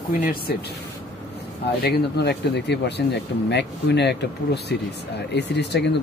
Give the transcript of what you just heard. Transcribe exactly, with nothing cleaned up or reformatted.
কুইনের set. আর এটা কিন্তু আপনারা একটা দেখতেই পাচ্ছেন যে একটা ম্যাক কুইনের একটা পুরো সিরিজ। আর এই সিরিজটা কিন্তু।